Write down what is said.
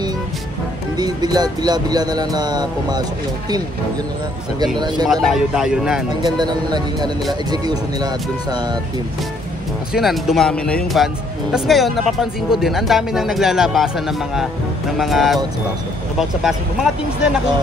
Hindi bigla bigla bigla na lang na pumasok yung team. Yun nga. Ang ganda, Sa team, sa mga dayo-dayo na. No? Ang ganda ng naging ano nila, execution nila dun sa team. Tapos yun na, dumami na yung fans. Tapos ngayon, napapansin ko din, ang dami nang naglalabasan ng mga About sa basketball. About sa basketball. Mga teams din, nakita.